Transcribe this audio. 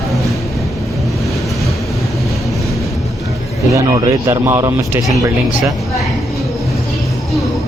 ಇದೆ ನೋಡ್ರಿ Dharmavaram station buildings.